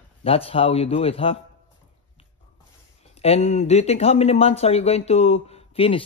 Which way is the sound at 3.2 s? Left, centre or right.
Centre.